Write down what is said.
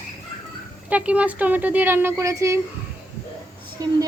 টাকি মাছ টমেটো দিয়ে রান্না করেছি, শিম দিয়ে।